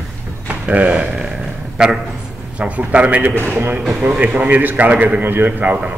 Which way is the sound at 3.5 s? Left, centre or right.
Right.